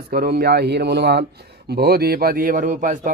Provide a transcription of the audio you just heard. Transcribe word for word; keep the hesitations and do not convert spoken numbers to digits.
करोम्याहि नमो नमः। भोदीपदेवरूपस्त्वं।